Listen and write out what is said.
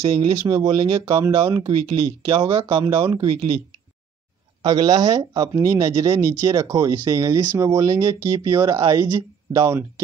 इसे इंग्लिश में बोलेंगे come down quickly. क्या होगा? Come down quickly. अगला है अपनी नज़रें नीचे रखो। इसे इंग्लिश में बोलेंगे keep your eyes down.